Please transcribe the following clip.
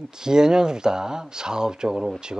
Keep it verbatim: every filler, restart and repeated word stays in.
기해년으로 다 사업적으로 직업.